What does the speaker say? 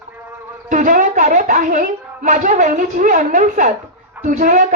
तुझ्या या कार्यात आहे माझ्या वहिनीचीही अनमोल साथ. तुझ्या या.